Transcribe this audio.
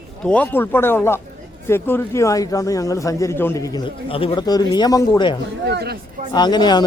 തോക്കുൾപ്പെടെയുള്ള സെക്യൂരിറ്റിയുമായിട്ടാണ് ഞങ്ങൾ സഞ്ചരിച്ചുകൊണ്ടിരിക്കുന്നത്. അത് ഇവിടുത്തെ ഒരു നിയമം കൂടെയാണ്. അങ്ങനെയാണ്.